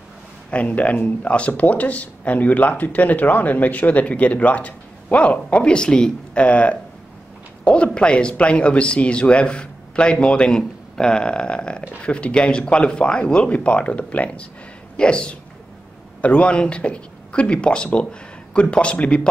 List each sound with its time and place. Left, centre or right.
0.5 s speech: left